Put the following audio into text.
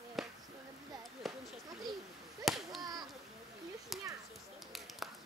Наблюдает. Смотри, что это за клешня?